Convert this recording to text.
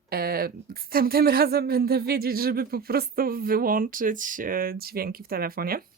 Następnym razem będę wiedzieć, żeby po prostu wyłączyć dźwięki w telefonie.